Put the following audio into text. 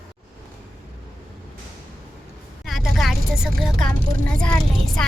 आता गाडीचं सगळं काम पूर्ण झालंय.